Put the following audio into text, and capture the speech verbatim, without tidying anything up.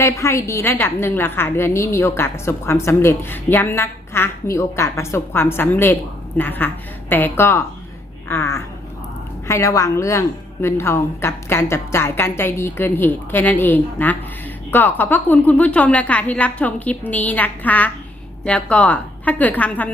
ได้ไพ่ดีระดับหนึ่งแหละค่ะ เดือนนี้มีโอกาสประสบความสำเร็จ ย้ำนะคะ มีโอกาสประสบความสำเร็จนะคะ แต่ก็ อ่า ให้ระวังเรื่องเงินทองกับการจับจ่ายการใจดีเกินเหตุแค่นั้นเองนะ ก็ขอบพระคุณคุณผู้ชมเลยค่ะที่รับชมคลิปนี้นะคะ แล้วก็ถ้าเกิดคำทำ